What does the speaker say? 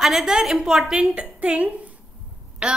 Another important thing.